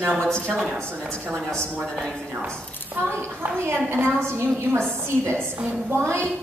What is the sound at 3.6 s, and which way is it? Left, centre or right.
A woman's voice, right.